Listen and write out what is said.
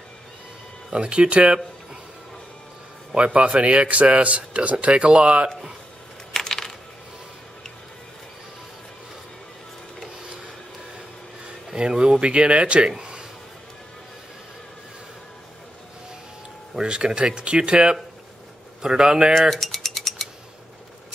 On the Q-tip, wipe off any excess. Doesn't take a lot. And we will begin etching. We're just going to take the Q-tip, put it on there.